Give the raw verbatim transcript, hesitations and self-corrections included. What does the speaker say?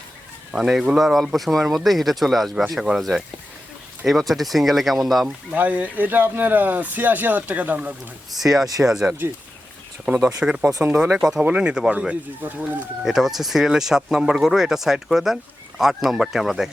মানে এগুলো আর অল্প সময়ের মধ্যে হিটে চলে আসবে আশা করা যায়। এই বাচ্চাটি সিঙ্গেলে কেমন দাম? ভাই এটা আপনার ছিয়াশি হাজার টাকা দাম রাখবো ভাই। ছিয়াশি হাজার। জি। আচ্ছা, কোনো দর্শকের পছন্দ হলে কথা বলে নিতে পারবে। জি জি, কথা বলে নিতে পারবে। এটা হচ্ছে সিরিয়ালের সাত নম্বর গরু, এটা সাইড করে দেন। আট নম্বরটি আমরা দেখ।